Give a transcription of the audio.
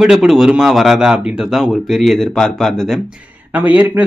Dubbed வருமா வராதா அப்படின்றது தான் ஒரு பெரிய எதிர்பார்ப்பாக இருந்தது. நம்ம ஏற்கனவே.